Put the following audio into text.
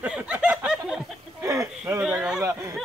No, no, no.